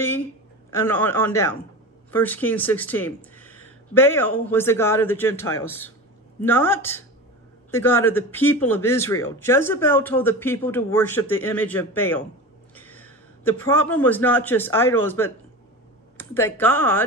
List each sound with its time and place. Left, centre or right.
0.7 s a man's voice: centre